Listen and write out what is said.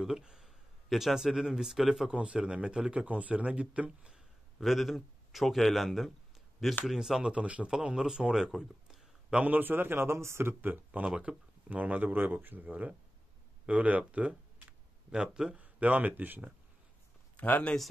Geçen sene dedim Wiz Khalifa konserine, Metallica konserine gittim. Ve dedim çok eğlendim. Bir sürü insanla tanıştım falan, onları sonraya koydum. Ben bunları söylerken adam da sırıttı bana bakıp. Normalde buraya bakıyordu böyle. Böyle yaptı. Ne yaptı? Devam etti işine. Her neyse.